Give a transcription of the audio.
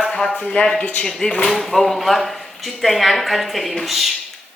Tatiller geçirdi bu bavullar. Cidden yani kaliteliymiş.